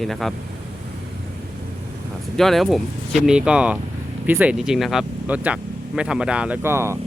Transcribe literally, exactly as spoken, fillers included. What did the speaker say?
นี่นะครับ อ่าสุดยอดเลยครับผม คลิปนี้ก็พิเศษจริงๆนะครับ รถจักรไม่ธรรมดาแล้วก็